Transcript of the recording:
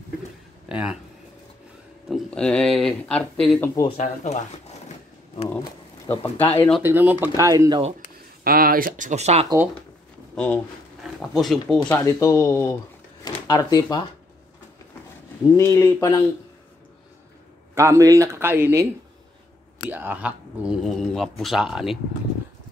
Kaya, arte nitong pusa na to ah. Oo. Ito, pagkain, oh. Tingnan mo pagkain daw. Ah, isa, sako. Oh. Tapos yung pusa dito, arte pa. Nili pa ng camel na kakainin. Iahak ng mga pusaan eh.